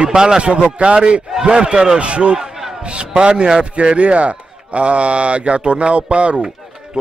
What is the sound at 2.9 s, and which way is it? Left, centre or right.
Speech, right.